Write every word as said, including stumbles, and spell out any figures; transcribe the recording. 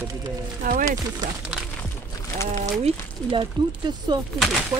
Ah ouais, c'est ça. Euh, oui, il a toutes sortes de poissons.